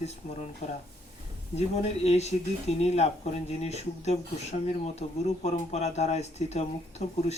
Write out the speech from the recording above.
স্মরণ করা। জীবনের এই সিদ্ধি তিনি লাভ করেন যিনি শুকদেব গোস্বামীর মতো গুরু পরম্পরা দ্বারা স্থিত মুক্ত পুরুষ।